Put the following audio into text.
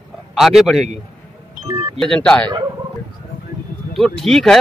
आगे बढ़ेगी, ये एजेंडा है। तो ठीक है।